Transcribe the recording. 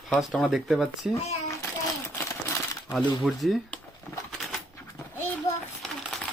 First আমরা দেখতে পাচ্ছি আলু ভুর্জি। এই বক্সটা।